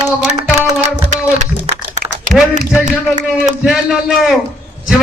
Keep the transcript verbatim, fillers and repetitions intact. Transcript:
వంట వార్పు కావచ్చు, పోలీస్ స్టేషన్లలో, జైళ్ళల్లో.